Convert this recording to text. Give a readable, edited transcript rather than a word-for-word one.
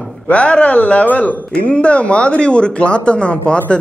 வேற லெவல். இந்த மாதிரி ஒரு கிளாத்தை நான் பார்த்தது.